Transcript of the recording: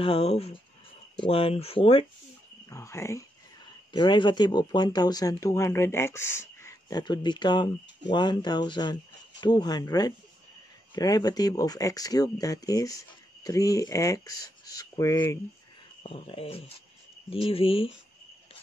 Have 1/4, okay. Derivative of 1,200x, that would become 1,200. Derivative of x cubed, that is 3x squared. Okay. Dv.